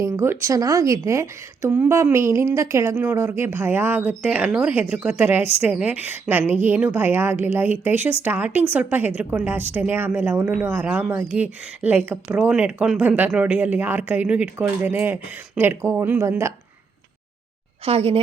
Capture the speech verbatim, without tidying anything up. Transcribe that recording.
ಚೆನ್ನಾಗಿದೆ. ತುಂಬ ಮೇಲಿಂದ ಕೆಳಗೆ ನೋಡೋರಿಗೆ ಭಯ ಆಗುತ್ತೆ ಅನ್ನೋರು ಹೆದರ್ಕೋತಾರೆ ಅಷ್ಟೇ. ನನಗೇನು ಭಯ ಆಗಲಿಲ್ಲ. ಹಿತೇಶು ಸ್ಟಾರ್ಟಿಂಗ್ ಸ್ವಲ್ಪ ಹೆದರ್ಕೊಂಡ ಅಷ್ಟೇ. ಆಮೇಲೆ ಅವನು ಆರಾಮಾಗಿ ಲೈಕ್ ಪ್ರೋ ನಡ್ಕೊಂಡು ಬಂದ ನೋಡಿ. ಅಲ್ಲಿ ಯಾರ ಕೈನೂ ಹಿಡ್ಕೊಳ್ದೇನೆ ನಡ್ಕೊಂಡು ಬಂದ. ಹಾಗೆಯೇ.